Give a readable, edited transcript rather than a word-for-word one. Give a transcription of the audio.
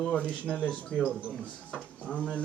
Additional SP ಅವ್ರದ್ದು. ಆಮೇಲೆ.